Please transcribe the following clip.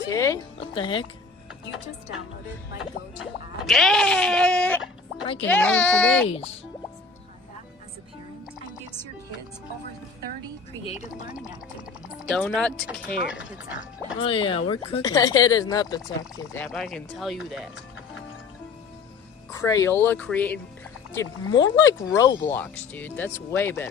Okay, what the heck? You just downloaded my go-to app. I can run for days. As a parent and gives your kids over 30 creative learning activities. Do not care. Oh yeah, we're cooking. It is not the Top Kids app, I can tell you that. Crayola create, dude, more like Roblox, dude. That's way better.